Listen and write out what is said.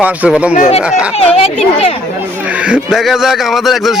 আসছে প্রথম জন। দেখা যাক আমাদের একজন।